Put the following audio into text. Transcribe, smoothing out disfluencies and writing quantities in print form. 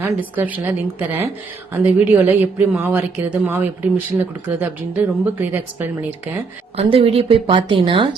டிஸ்கிரிப்ஷன்ல லிங்க் தரேன். அந்த வீடியோல எப்படி மாவு அரைக்கிறது, மாவு எப்படி மிஷின்ல கொடுக்கறது அப்படின்ட்டு ரொம்ப கிளியரா எக்ஸ்பிளைன் பண்ணியிருக்கேன். அந்த வீடியோ போய் பார்த்தீங்கன்னா.